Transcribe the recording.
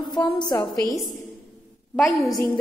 Firm surface by using